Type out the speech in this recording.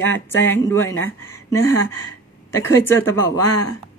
าตแจ้งด้วยนะนะคะ แต่เคยเจอแต่แบบว่า